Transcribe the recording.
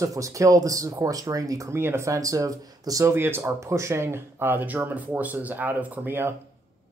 Was killed. This is, of course, during the Crimean Offensive. The Soviets are pushing the German forces out of Crimea.